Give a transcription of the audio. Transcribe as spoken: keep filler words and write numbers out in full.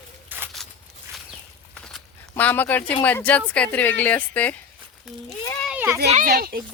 मामाकडची मज्जाच काहीतरी वेगळी असते.